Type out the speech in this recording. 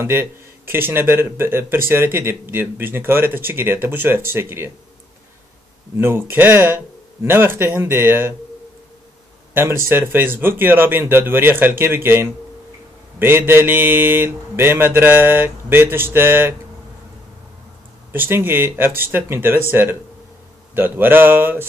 Dê kêşîne ber pirsyaretê dê bijnî kawere te çi kiriye, te bo çi ev tişte kiriye. Nûke ne wextê hindê ye em li ser Facebookê rabîn dadweriya xelkê bikin bê delîl, bê medrek, bê tiştek. Piştingî ev tişte dimîn te ser dadwera.